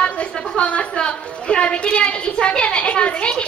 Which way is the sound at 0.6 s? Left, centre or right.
Left.